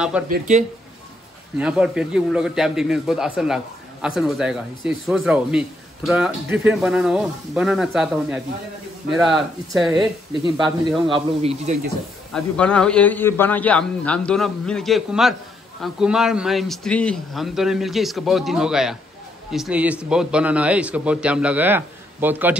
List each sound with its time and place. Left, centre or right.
0.3 s speech: right
1.6 s a man's voice: centre
11.1 s speech: centre
12.3 s a man's voice: centre